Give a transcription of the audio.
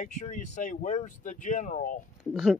Make sure you say, "Where's the general?"